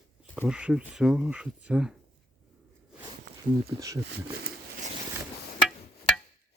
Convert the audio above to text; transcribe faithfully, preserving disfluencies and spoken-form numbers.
Скорше всього, що це, це не підшипник.